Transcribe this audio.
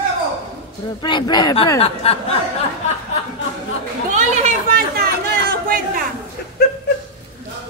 Dos le hace falta y no le he dado cuenta.